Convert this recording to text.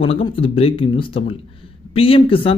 வணக்கம். இது breaking news Tamil. PM Kisan.